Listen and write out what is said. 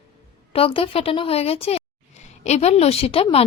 টক দই ফেটানো হয়ে গেছে। এবার লস্যিটা।